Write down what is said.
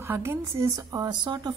Huggins is a sort of